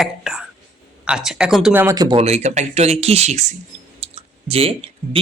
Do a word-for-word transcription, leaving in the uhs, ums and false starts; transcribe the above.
একটা। আচ্ছা, এখন তুমি আমাকে বলো, এই আমরা একটু আগে কী শিখছি যে?